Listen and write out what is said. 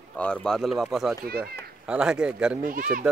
और बादल वापस आ चुका है। हालांकि गर्मी की शिद्दत।